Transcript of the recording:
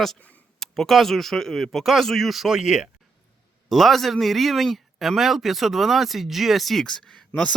Показую, що є. Лазерний рівень ML512 GSX. На